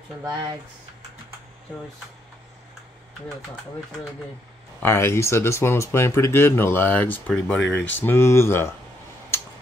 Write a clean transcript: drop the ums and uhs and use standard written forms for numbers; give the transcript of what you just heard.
Lags, so it's really fun. It's really good. Alright, he said this one was playing pretty good, no lags, pretty buttery smooth.